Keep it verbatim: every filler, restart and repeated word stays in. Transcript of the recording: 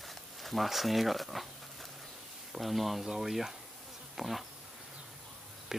Massinha aí, galera. Põe no anzol aí, ó. Põe, ó.